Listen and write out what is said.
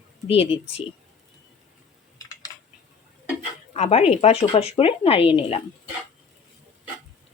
দিয়ে দিচ্ছি। আবার এপাশ ওপাশ করে নাড়িয়ে নিলাম।